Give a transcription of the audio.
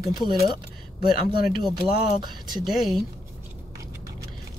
You can pull it up, but I'm going to do a blog today.